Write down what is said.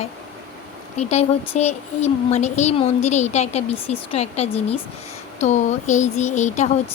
এটাই হচ্ছে এই মানে এই মন্দিরে এটা একটা বিশিষ্ট একটা জিনিস। তো এই যে এইটা হচ্ছে।